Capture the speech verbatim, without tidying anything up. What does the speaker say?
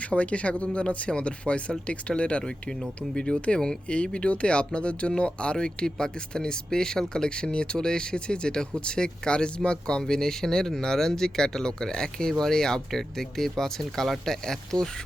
সবাইকে স্বাগতম জানাচ্ছি আমাদের ফয়সাল টেক্সটাইলের আরও একটি নতুন ভিডিওতে। এবং এই ভিডিওতে আপনাদের জন্য আরও একটি পাকিস্তানি স্পেশাল কালেকশন নিয়ে চলে এসেছি, যেটা হচ্ছে কারিজমা কম্বিনেশনের নারাঞ্জি ক্যাটালগের একেবারে আপডেট। দেখতেই পাচ্ছেন কালারটা এত।